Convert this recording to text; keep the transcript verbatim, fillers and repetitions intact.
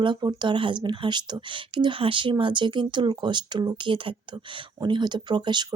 পড়তো আর হাজব্যান্ড হাসতো, কিন্তু হাসির মাঝে কিন্তু কষ্ট লুকিয়ে থাকতো, উনি হয়তো প্রকাশ।